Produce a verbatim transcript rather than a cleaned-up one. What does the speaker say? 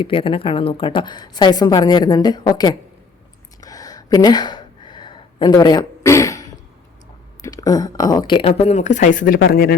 ചെയ്യാതെ തന്നെ കാണാൻ നോക്കാം കേട്ടോ. സൈസും പറഞ്ഞു തരുന്നുണ്ട്. ഓക്കെ, പിന്നെ എന്താ പറയുക, ആ ഓക്കെ, അപ്പോൾ നമുക്ക് സൈസ് ഇതിൽ പറഞ്ഞു തരുന്നുണ്ട്.